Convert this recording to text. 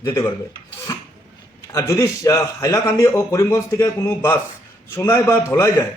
যেতে পারবে। আর যদি হাইলাকান্দি ও করিমগঞ্জ থেকে কোনো বাস সোনাই বা ধলাই যায়।